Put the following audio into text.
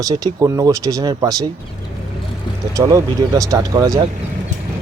ঠিক কোন্নগর স্টেশনের পাশেই। তো চলো ভিডিওটা স্টার্ট করা যাক।